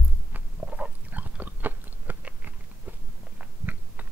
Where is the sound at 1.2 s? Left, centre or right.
Right.